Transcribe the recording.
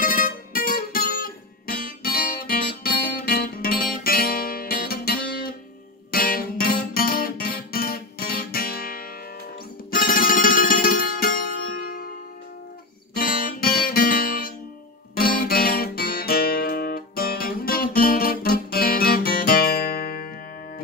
(no speech)